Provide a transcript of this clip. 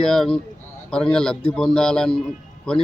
పరంగా లబ్ధి పొందాలనుకొని.